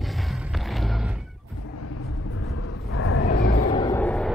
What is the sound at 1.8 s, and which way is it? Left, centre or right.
Vehicle, left.